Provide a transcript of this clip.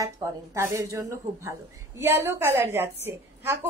করেন তাদের জন্য খুব ভালো। ইয়েলো কালার যাচ্ছে। হ্যাঁ।